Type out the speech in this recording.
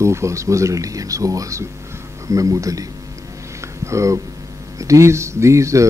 So was Mazhar Ali and so was Mahmood Ali. These